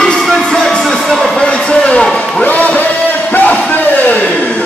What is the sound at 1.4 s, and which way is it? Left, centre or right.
Music, centre.